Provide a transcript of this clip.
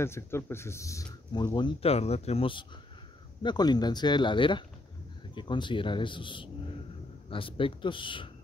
El sector pues es muy bonita, ¿verdad? Tenemos una colindancia de ladera, hay que considerar esos aspectos.